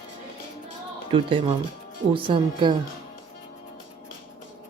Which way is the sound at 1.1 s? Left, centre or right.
Right.